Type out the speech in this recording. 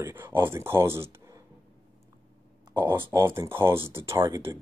Often causes the target to